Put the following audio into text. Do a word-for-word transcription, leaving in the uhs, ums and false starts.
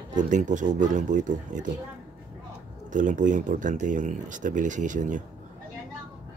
Kunting post over lang po ito. Ito. Ito lang po yung importante, yung stabilization nyo.